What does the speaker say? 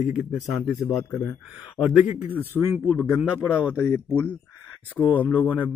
देखिए कितने शांति से बात कर रहे हैं। और देखिए स्विमिंग पूल गंदा पड़ा हुआ था ये पुल, इसको हम लोगों ने।